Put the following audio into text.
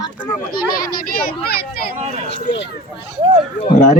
ஒரு.